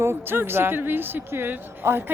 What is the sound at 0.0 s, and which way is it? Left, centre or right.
Speech, right.